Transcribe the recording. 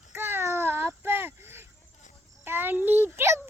அப்ப தண்ணிட்டு.